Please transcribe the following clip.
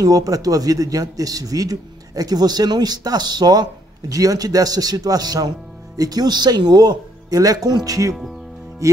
Senhor para a tua vida diante desse vídeo é que você não está só diante dessa situação e que o Senhor, Ele é contigo. E